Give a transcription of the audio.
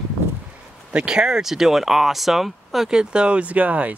The carrots are doing awesome. Look at those guys.